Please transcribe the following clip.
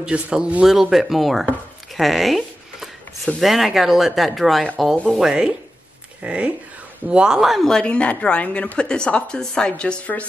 Just a little bit more, okay? So then I got to let that dry all the way, okay? While I'm letting that dry, I'm going to put this off to the side just for a